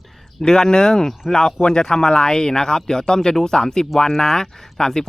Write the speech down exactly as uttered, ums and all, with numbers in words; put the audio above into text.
เดือนหนึ่งเราควรจะทำอะไรนะครับ เดี๋ยวต้อมจะดู สามสิบ วันนะ สามสิบ